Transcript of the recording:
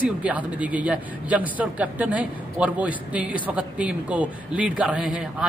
उनके हाथ में दी गई है। यंगस्टर कैप्टन है और वो इस वक्त टीम को लीड कर रहे हैं।